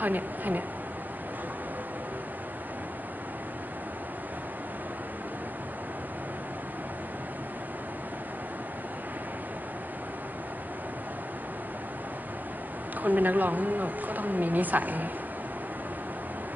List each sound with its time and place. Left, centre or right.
0.0 s a woman's voice: right
13.0 s a woman's voice: right